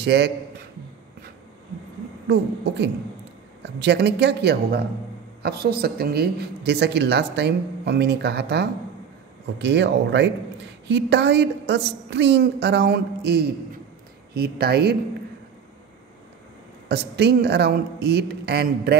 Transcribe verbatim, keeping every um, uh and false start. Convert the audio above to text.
Jack do? Okay, अब Jack ने क्या किया होगा, आप सोच सकते होंगे, जैसा कि last time mummy ने कहा था। Okay, alright, he tied a string around it. He tied a string around it and.